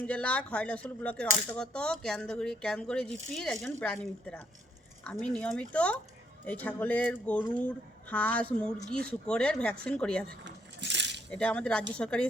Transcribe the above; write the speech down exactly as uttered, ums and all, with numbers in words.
জেলার খয়রাশোল ব্লকের অন্তর্গত কেন্দগড়ি ক্যানগড়ি জিপির একজন প্রাণীমিত্রা। আমি নিয়মিত এই ছাগলের, গরুর, হাঁস, মুরগি, শুকরের ভ্যাকসিন করিয়া থাকি। এটা আমাদের রাজ্য সরকারি।